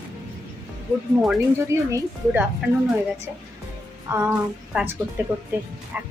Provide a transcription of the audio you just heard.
Good morning যদিও নেই, good afternoon হয়ে গেছে। কাজ করতে করতে এক